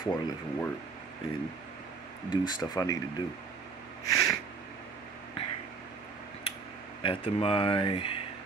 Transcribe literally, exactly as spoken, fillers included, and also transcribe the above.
Before I left work and do stuff I need to do. After my